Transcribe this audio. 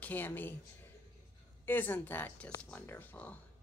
Cami. Isn't that just wonderful?